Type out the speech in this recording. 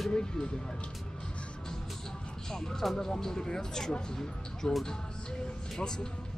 Gidiyor genelde. Tamam, bir tane de ben böyle beyaz tişört alayım. Jordan. Nasıl?